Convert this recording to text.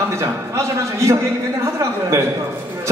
대장. 맞아, 맞아. 이거 얘기 맨날 하더라고요. 네.